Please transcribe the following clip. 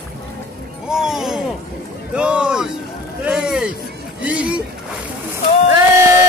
1, 2, 3 e...